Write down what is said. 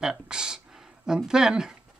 x. And then